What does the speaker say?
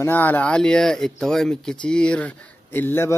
المناعة العالية، التوائم الكتير، اللبن.